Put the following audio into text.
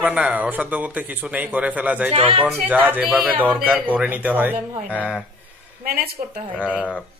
না, অসাধ্য বলতে কিছু নেই, করে ফেলা যায়, যখন যা যেভাবে দরকার করে নিতে হয়। হ্যাঁ, ম্যানেজ করতে হয়।